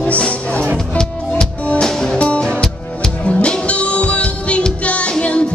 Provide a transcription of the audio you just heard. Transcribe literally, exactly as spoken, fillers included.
Make the world think I am.